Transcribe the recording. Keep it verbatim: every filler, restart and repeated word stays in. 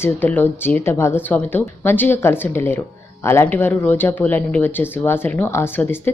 జీవితంలో జీవిత భాగస్వామితో మంచిగా కలిసి ఉండలేరు. అలాంటి వారు రోజా పూల నుండి వచ్చే సువాసనను ఆస్వాదిస్తే.